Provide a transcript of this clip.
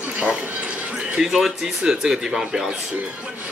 好，听说鸡翅的这个地方不要吃。